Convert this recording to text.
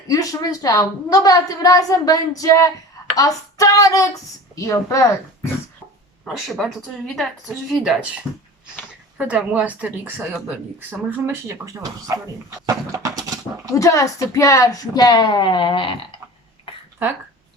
Już myślałam. Dobra, tym razem będzie Asterix i Obelix. Proszę bardzo, coś widać, coś widać. Co tam u Asterixa i Obelixa? Może wymyślić jakąś nową historię. XXI wiek. Tak?